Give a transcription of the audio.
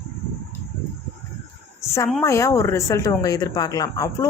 செம்மையாக ஒரு ரிசல்ட் உங்கள் எதிர்பார்க்கலாம். அவ்வளோ.